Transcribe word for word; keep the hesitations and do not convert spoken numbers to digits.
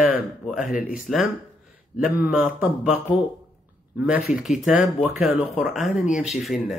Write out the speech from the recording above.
وأهل الإسلام لما طبقوا ما في الكتاب وكانوا قرآنا يمشي في الناس.